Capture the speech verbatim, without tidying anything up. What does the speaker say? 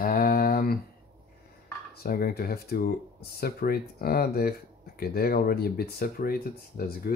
Um, so I'm going to have to separate. Ah, they're okay. They're already a bit separated. That's good.